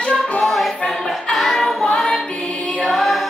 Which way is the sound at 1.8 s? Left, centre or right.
Centre.